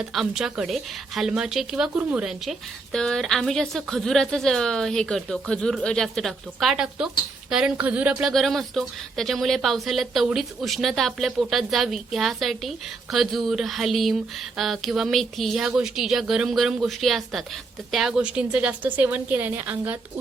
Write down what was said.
आमच्याकडे हलमाचे किंवा कुरमुऱ्यांचे, तर आम्ही जास्त खजुराचंच हे करतो, खजूर जास्त टाकतो. का टाकतो? कारण खजूर आपला गरम असतो, त्याच्यामुळे पावसाळ्यात तेवढीच उष्णता आपल्या पोटात जावी ह्यासाठी खजूर, हलीम किंवा मेथी ह्या गोष्टी ज्या गरम गरम गोष्टी असतात, तर त्या गोष्टींचं जास्त सेवन केल्याने अंगात.